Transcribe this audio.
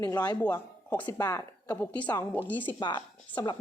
100 บวก 60 บาท กระปุกที่ 2 บวก 20 บาทสำหรับ